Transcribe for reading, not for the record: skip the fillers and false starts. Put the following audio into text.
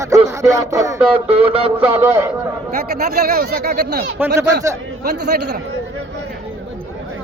कुस्त्या फक्त दोनच चालू आहे. काकत नात घाल का काकत ना. पंच, पंच. पंच साईड जरा.